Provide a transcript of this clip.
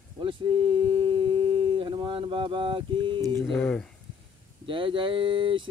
बोल श्री हनुमान बाबा की जय। जय जय।